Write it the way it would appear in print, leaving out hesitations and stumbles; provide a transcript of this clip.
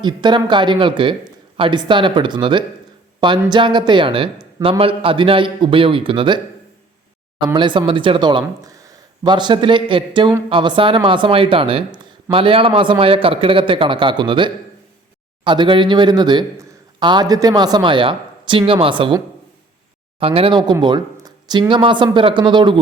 ഇത്തരം കാര്യങ്ങൾക്ക് അടിസ്ഥാനപ്പെടുത്തുന്നത്. പഞ്ചാംഗത്തെയാണ് നമ്മൾ അതിനായി ഉപയോഗിക്കുന്നത്. നമ്മളെ സംബന്ധിച്ചിടത്തോളം വർഷത്തിലെ ഏറ്റവും അവസാന മാസമായിട്ടാണ് മലയാള മാസമായ കർക്കിടകത്തെ കണക്കാക്കുന്നത്. അത് കഴിഞ്ഞു വരുന്നത് ആദ്യത്തെ മാസമായ ചിങ്ങമാസവും. അങ്ങനെ നോക്കുമ്പോൾ ചിങ്ങമാസം പിറക്കുന്നതോടുകൂടി.